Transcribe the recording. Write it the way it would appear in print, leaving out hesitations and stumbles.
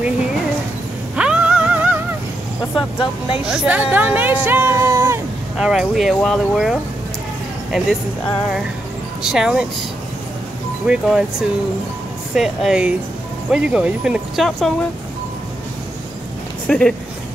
We're here. Hi. What's up, Dope Nation? What's up, Dope Nation? All right, we at Wally World, and this is our challenge. We're going to set a... Where you going? You finna chop somewhere?